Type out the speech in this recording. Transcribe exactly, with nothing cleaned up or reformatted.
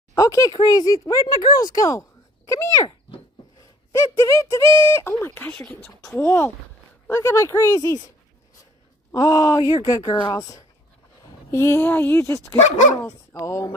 Okay, crazy. Where'd my girls go? Come here. Oh my gosh, you're getting so tall. Look at my crazies. Oh, you're good girls. Yeah, you just good girls. Oh my.